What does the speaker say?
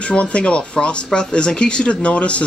One thing about Frost Breath is, in case you didn't notice,